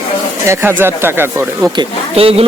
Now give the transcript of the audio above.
1000 টাকা করে। ওকে, তো এগুলো।